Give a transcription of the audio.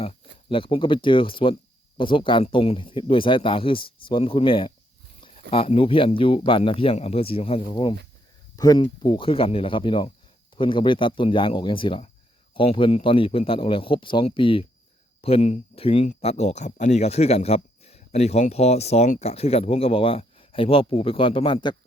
แล้วผมก็ไปเจอสวนประสบการณ์ตรงด้วยสายตาคือสวนคุณแม่ อนุเพียรอยู่บ้านนาเพียงอำเภอศรีสงครามจังหวัดนครพนม เพิ่นปลูกคือกันนี่แหละครับพี่น้องเพิ่นก็บ่ได้ตัดต้นยางออกจังซี่ล่ะของเพิ่นตอนนี้เพิ่นตัดออกแล้วครบ2 ปี เพิ่นถึงตัดออกครับ อันนี้ก็คือกันครับ อันนี้ของพ่อสองก็คือกันผมก็บอกว่าให้พ่อปลูกไปก่อนประมาณจัก